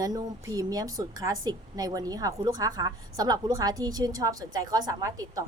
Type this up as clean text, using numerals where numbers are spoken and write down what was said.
อนุ่มพรีเมียมสุดคลาสสิกในวันนี้ค่ะคุณลูกค้าคะสำหรับคุณลูกค้าที่ชื่นชอบสนใจก็สามารถติดต่อ